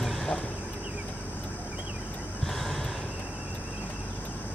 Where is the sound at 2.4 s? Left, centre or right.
Centre.